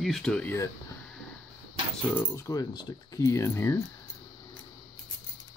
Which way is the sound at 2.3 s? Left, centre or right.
Centre.